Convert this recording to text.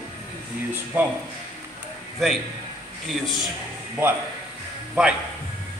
Isso, vamos. Vem. Isso. Bora. Vai.